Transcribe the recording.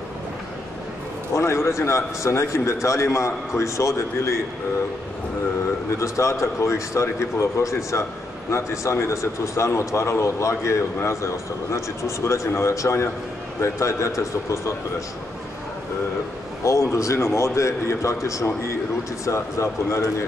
Ona je urađena sa nekim detaljima koji su ovde bili nedostatak ovih starih tipova kočnica. Znate i sami da se tu stalno otvaralo od vlage, od mraza i ostalo. Znači, tu su urađena ojačanja da je taj detalj 100% rešen. Ovom dužinom ovde je praktično i ručica za pomeranje.